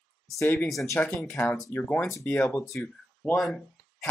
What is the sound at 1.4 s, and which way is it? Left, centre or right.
Speech, left.